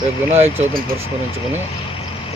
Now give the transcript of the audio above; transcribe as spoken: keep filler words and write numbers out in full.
రేపు వినాయక చవితిని పురస్కరించుకుని.